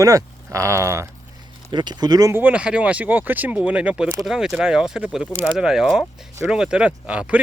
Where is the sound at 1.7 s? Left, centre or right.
Right.